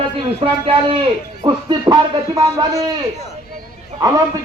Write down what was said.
विश्रांती आली. कुस्ती फार गतिमान झाली. ऑलिम्पिक.